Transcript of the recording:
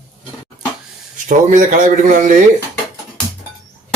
Stove మీద కడాయి పెట్టుకున్నానండి.